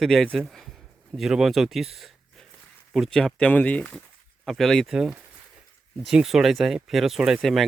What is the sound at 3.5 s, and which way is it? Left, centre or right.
Speech, left.